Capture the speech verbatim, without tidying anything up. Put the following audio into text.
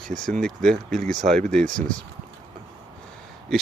Kesinlikle bilgi sahibi değilsiniz.